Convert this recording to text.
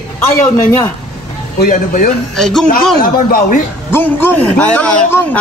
Ayaw na niya. Uy, ano ba yun? Ay, gunggong! Laban bawi? Gunggong! Galunggong!